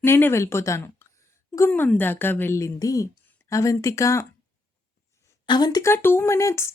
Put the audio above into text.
నేనే వెళ్ళిపోతాను. గుమ్మం దాకా వెళ్ళింది అవంతిక. అవంతిక, 2 minutes.